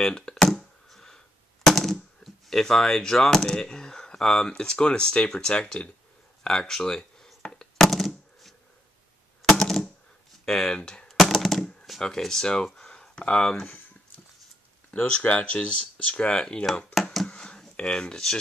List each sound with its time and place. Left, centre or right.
0.0 s speech: centre
0.8 s a sound: centre
4.6 s speech: centre
6.4 s speech: centre
7.4 s a sound: centre
9.4 s typewriter: centre
10.4 s speech: centre
10.8 s speech: centre
11.1 s a sound: centre
12.0 s speech: centre
15.2 s speech: left
17.3 s a sound: centre